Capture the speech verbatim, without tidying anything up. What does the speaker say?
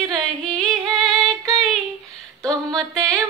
रही है कई तोहमतें।